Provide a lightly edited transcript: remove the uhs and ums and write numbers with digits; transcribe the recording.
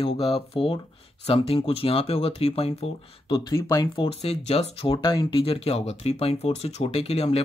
होगा 4 समथिंग, कुछ यहाँ पे होगा 3.4। तो 3.4 से जस्ट छोटा इंटीजर क्या होगा, 3.4 से छोटे के लिए हम लेफ्ट।